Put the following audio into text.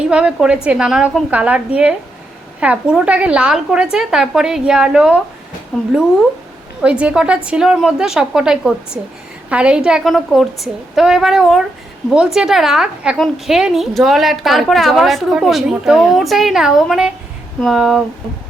এইভাবে করেছে নানা রকম কালার দিয়ে। হ্যাঁ, পুরোটাকে লাল করেছে, তারপরে ইয়েলো, ব্লু, ওই যে কটা ছিল ওর মধ্যে সব কটাই করছে। আর এইটা এখনও করছে। তো এবারে ওর বলছে এটা রাখ, এখন খেয়ে নি, জল অ্যাড, তারপরে আবার শুরু করবি। তো ওটাই না, ও মানে।